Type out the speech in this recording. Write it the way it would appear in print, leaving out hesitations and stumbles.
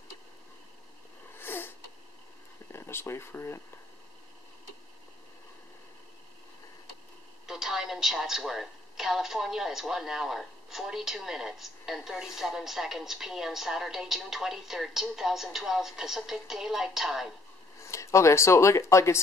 Yeah, just wait for it. The time in Chatsworth, California is 1 hour, 42 minutes, and 37 seconds p.m. Saturday, June 23rd, 2012 Pacific Daylight Time. Okay, so like it's.